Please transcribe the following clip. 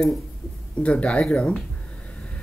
In the diagram.